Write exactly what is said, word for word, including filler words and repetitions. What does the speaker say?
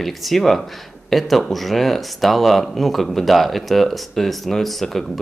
Коллектива, это уже стало, ну, как бы, да, это становится как бы.